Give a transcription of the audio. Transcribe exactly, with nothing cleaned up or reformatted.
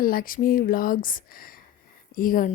Lakshmi vlogs. ఇగోండి.